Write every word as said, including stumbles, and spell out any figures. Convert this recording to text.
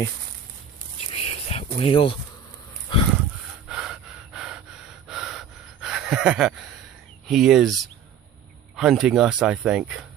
Did you hear that whale? He is hunting us, I think.